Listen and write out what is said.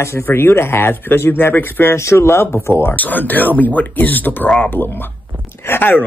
For you to have because you've never experienced true love before. Son, tell me, what is the problem? I don't know.